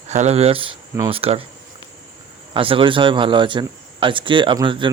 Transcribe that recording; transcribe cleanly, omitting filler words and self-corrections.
Hello viewers, নমস্কার। আশা করি সবাই ভালো আছেন। আজকে আপনাদের জন্য।